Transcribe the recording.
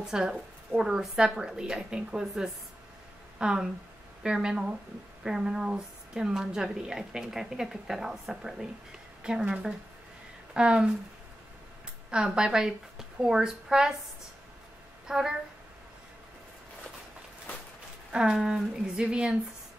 To order separately, I think, was this bareMinerals Skin Longevity, I think. I think I picked that out separately. I can't remember. Bye Bye Pores Pressed Powder. Exuviance.